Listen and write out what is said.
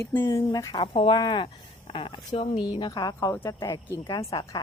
นิดนึงนะคะ เพราะว่า ช่วงนี้นะคะเขาจะแตกกิ่งก้านสาขา